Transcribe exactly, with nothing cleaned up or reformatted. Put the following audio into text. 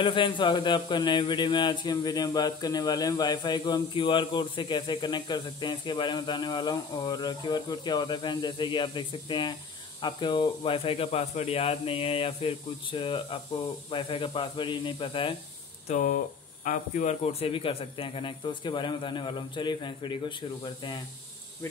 Hello friends, स्वागत है आपका नए वीडियो में। आज की हम वीडियो में बात करने वाले हैं वाईफाई को हम क्यूआर कोड से कैसे कनेक्ट कर सकते हैं, इसके बारे में बताने वाला हूं। और क्यूआर कोड क्या होता है फ्रेंड्स, जैसे कि आप देख सकते हैं आपको वाईफाई का पासवर्ड याद नहीं है या फिर कुछ आपको वाईफाई का पासवर्ड ही नहीं पता है तो आप क्यूआर कोड से भी कर सकते हैं कनेक्ट, तो उसके बारे में बताने वाला हूँ। चलिए फ्रेंड्स, वीडियो को शुरू करते हैं।